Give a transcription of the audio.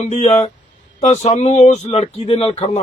ہوندی ہے، تاں سانوں اس لڑکی دے نال کھڑنا۔